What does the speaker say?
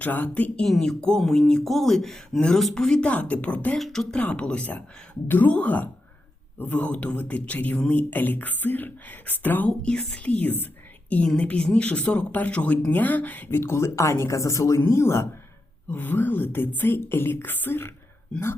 І нікому й ніколи не розповідати про те, що трапилося. Друга – виготовити чарівний еліксир з трав і сліз, і не пізніше 41-го дня, відколи Аніка засолоніла, вилити цей еліксир на